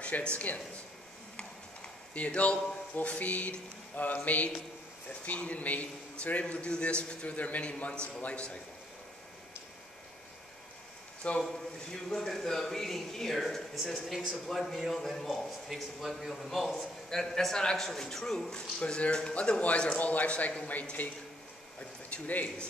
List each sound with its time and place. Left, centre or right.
0.0 s a man's voice: left
11.4 s a man's voice: centre
20.0 s speech: left